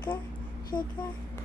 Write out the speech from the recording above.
Shake.